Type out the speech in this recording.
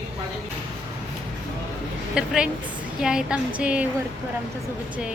तर फ्रेंड्स, हे आहेत आमचे वर्कर आमच्यासोबतचे.